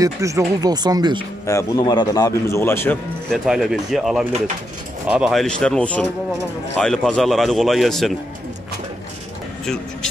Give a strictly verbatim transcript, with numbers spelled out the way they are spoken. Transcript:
yetmiş dokuz doksan bir. He, bu numaradan abimize ulaşıp detaylı bilgi alabiliriz. Abi hayırlı işlerin olsun. Hayırlı pazarlar, hadi kolay gelsin.